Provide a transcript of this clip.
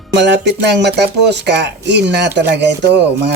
Malapit nang matapos, kain na talaga ito, mga.